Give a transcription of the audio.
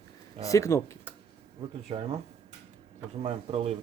Всі кнопки. Виключаємо. Нажимаємо пролив.